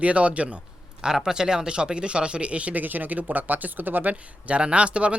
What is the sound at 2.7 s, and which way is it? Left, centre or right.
Speech, right.